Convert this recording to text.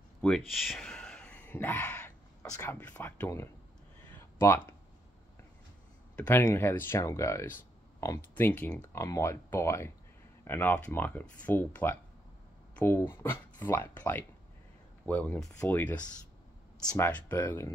Which, nah, I just can't be fucked doing it. But depending on how this channel goes, I'm thinking I might buy an aftermarket full flat plate where we can fully just smash burgers.